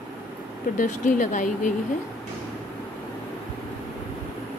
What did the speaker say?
प्रदर्शनी लगाई गई है।